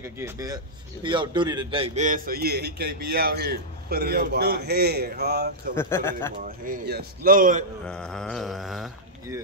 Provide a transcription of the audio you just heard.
Get, man. He on duty today, man. So yeah, he can't be out here. Put it in my hand, huh? Put it in my hand. Yes, Lord. Yeah.